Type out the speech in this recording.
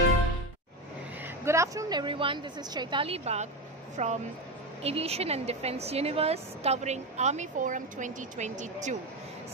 Good afternoon, everyone. This is Chaitali Bagh from Aviation and Defense Universe covering Army Forum 2022.